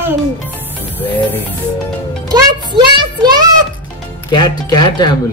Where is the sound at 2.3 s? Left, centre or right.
Centre.